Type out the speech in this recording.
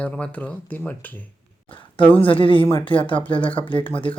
मात्र ती मठरी. तळून झालेली ही मठरी आता आपल्याला एका प्लेटमध्ये.